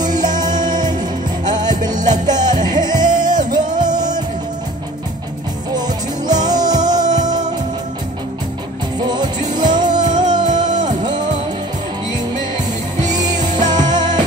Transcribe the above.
Like I've been locked out of heaven for too long, for too long. You make me feel like.